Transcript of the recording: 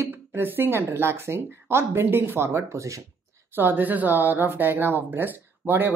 Pressing and relaxing or bending forward position. So this is a rough diagram of breast. What you're